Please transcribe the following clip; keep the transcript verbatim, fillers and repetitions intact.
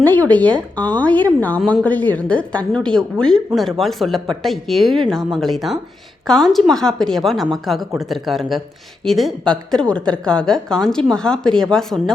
அன்னையுடைய ஆயிரம் நாமங்களிலிருந்து தன்னுடைய உள் உணர்வால் சொல்லப்பட்ட ஏழு நாமங்களை தான் காஞ்சி மகா பெரியவா நமக்காக கொடுத்துருக்காருங்க. இது பக்தர் ஒருத்தருக்காக காஞ்சி மகா பெரியவா சொன்ன.